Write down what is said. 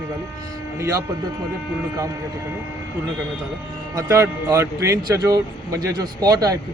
निघाली आणि या पद्धतीमध्ये पूर्ण काम या ठिकाणी पूर्ण करण्यात आलं. आता ट्रेनचा जो म्हणजे जो स्पॉट आहे.